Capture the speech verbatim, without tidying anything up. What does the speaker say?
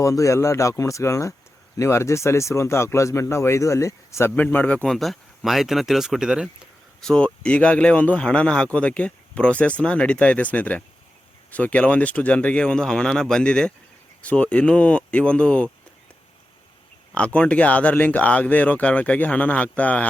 ಒಂದು ಎಲ್ಲ ಡಾಕ್ಯುಮೆಂಟ್ಸ್ಗಳನ್ನ ನೀವು ಅರ್ಜಿ ಸಲ್ಲಿಸಿರುವಂಥ ಅಕ್ನಾಲಜ್ಮೆಂಟ್ನ ಒಯ್ದು ಅಲ್ಲಿ ಸಬ್ಮಿಟ್ ಮಾಡಬೇಕು ಅಂತ ಮಾಹಿತಿನ ತಿಳಿಸ್ಕೊಟ್ಟಿದ್ದಾರೆ. ಸೊ ಈಗಾಗಲೇ ಒಂದು ಹಣನ ಹಾಕೋದಕ್ಕೆ ಪ್ರೋಸೆಸ್ನ ನಡೀತಾ ಇದೆ ಸ್ನೇಹಿತರೆ. ಸೊ ಕೆಲವೊಂದಿಷ್ಟು ಜನರಿಗೆ ಒಂದು ಹಣನ ಬಂದಿದೆ. ಸೊ ಇನ್ನೂ ಈ ಒಂದು ಅಕೌಂಟ್ಗೆ ಆಧಾರ್ ಲಿಂಕ್ ಆಗದೇ ಇರೋ ಕಾರಣಕ್ಕಾಗಿ ಹಣನ ಹಾಕ್ತಾ.